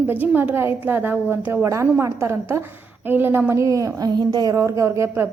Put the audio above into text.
ಬಜ್ಜಿ ಮಾಡ್ರೆ ಆಯ್ತಲ್ಲ ಅದಾವು ಅಂತೇಳಿ ವಡಾನು ಮಾಡ್ತಾರಂತ. ಇಲ್ಲಿ ನಮ್ಮ ಮನೆ ಹಿಂದೆ ಇರೋರ್ಗೆ ಅವ್ರಿಗೆ.